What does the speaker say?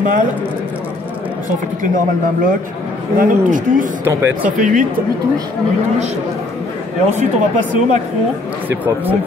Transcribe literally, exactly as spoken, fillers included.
Mal. On s'en fait toutes les normales d'un bloc. On a un autre touche tous. Tempête. Ça fait huit. huit touches. huit touches. Et ensuite, on va passer au macro. C'est propre, c'est